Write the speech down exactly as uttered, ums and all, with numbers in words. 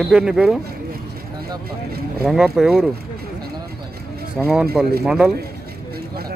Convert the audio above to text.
ఏం పేరు నీ పేరు? రంగప్ప. ఎవరు? సంగవన్పల్లి మండల్.